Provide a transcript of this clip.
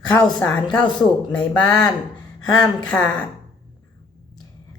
ข้าวสารข้าวสุกในบ้านห้ามขาด